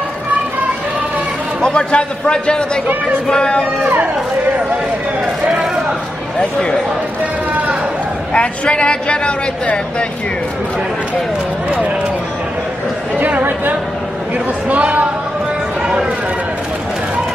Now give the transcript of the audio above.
One more time, the front, Jenna, they go big smile. Thank you. And straight ahead, Jenna, right there. Thank you. Jenna, right there. Beautiful smile.